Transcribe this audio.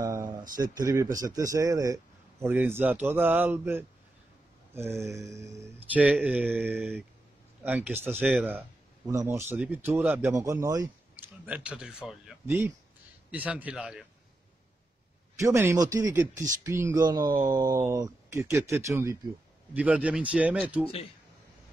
Sette libri per sette sere, organizzato ad Albe. C'è anche stasera una mostra di pittura. Abbiamo con noi Alberto Trifoglio. Di? Di Sant'Ilario. Più o meno i motivi che ti spingono, che ti attirano di più. Li guardiamo insieme, tu? Sì.